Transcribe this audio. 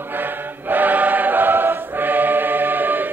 And let us raise.